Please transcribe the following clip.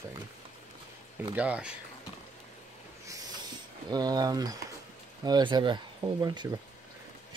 Thing. Oh my gosh. I just have a whole bunch of